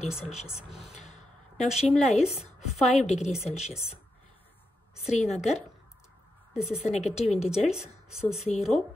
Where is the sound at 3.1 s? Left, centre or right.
Left.